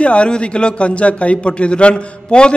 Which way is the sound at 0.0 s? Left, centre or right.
Left.